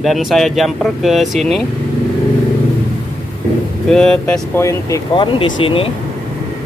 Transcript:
Dan saya jumper ke sini, ke test point T-con di sini.